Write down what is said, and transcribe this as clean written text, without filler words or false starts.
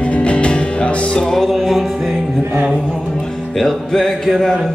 I saw the one thing that I want, help back get out of.